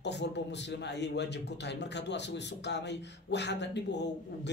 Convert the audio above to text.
Qof walbo muslima ayay waajib ku tahay. Marka hadduu asagu isu qaamay, wax hadda dhib aho.